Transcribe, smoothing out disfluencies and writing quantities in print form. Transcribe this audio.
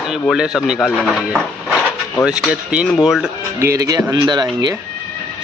Bolt है सब निकाल लेना है। और इसके 3 बोल्ट गेयर के अंदर आएंगे।